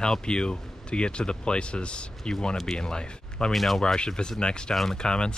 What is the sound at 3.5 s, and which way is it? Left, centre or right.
Speech, centre.